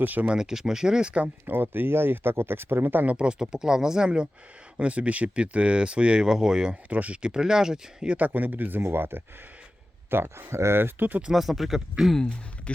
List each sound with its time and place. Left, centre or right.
0.0 s speech: right
0.3 s speech: centre
1.5 s speech: right
3.2 s speech: centre
6.9 s speech: right
8.1 s speech: right
11.3 s speech: centre
12.7 s speech: centre